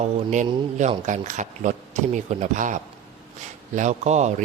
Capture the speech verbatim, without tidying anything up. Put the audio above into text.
เน้นเรื่องของการคัดรถที่มีคุณภาพ แล้วก็